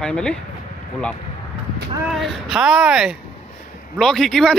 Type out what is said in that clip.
খাই মেলি ওলাম। হাই, ব্লগ শিকিবা।